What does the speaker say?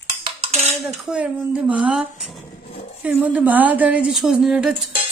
দেখো এর মধ্যে ভাত আর এই যে সজনে ডাঁটার।